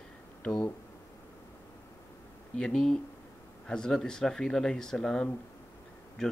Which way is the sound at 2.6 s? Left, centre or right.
Centre.